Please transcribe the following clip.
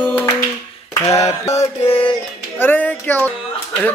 Happy birthday. अरे क्या हो? अरे।